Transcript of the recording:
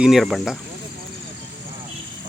Senior బండ.